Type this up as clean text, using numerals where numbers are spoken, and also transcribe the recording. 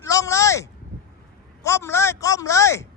ลงเลย ก้มเลย ก้มเลย